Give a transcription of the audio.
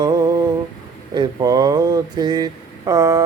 এ পথে।